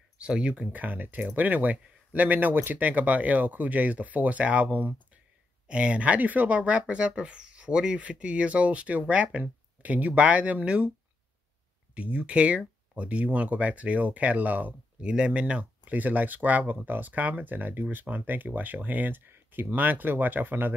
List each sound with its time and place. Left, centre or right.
0.2 s speech: centre
11.9 s speech: right
15.0 s speech: centre; by 20.7 s right